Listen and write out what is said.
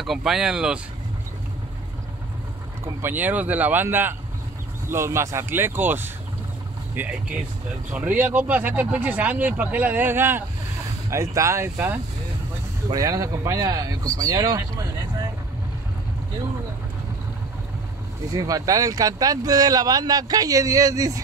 Acompañan los compañeros de la banda Los Mazatlecos. Hay que sonría, compa, saca el pinche sándwich, ¿para qué la deja? Ahí está, ahí está. Por allá nos acompaña el compañero. Y sin faltar el cantante de la banda Calle 10, dice.